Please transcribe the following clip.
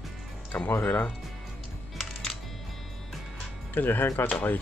撳開佢啦，跟住香瓜就可以。